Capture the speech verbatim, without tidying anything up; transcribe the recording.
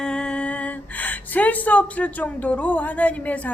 셀 수 없을 정도로 하나님의